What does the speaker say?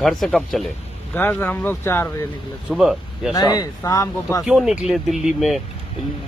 घर से कब चले? घर से हम लोग 4 बजे निकले। सुबह या नहीं, शाम को। तो क्यों निकले दिल्ली में?